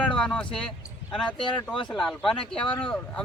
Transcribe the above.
લડવાનો છે. અને અત્યારે ટોસ લાલભાને કહેવાનો.